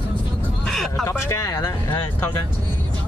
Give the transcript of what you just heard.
កប់ឆ្កែអាហ្នឹងថតគេ។